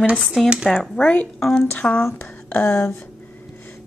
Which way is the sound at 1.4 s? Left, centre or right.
Centre.